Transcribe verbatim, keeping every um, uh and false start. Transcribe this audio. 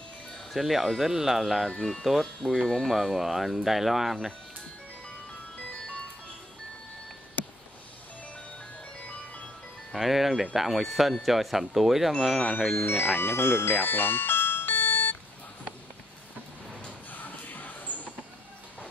Chất liệu rất là là tốt, bui bóng mờ của Đài Loan này. Đấy, đang để tạm ngoài sân, trời sẩm tối đó mà màn hình ảnh nó không được đẹp lắm.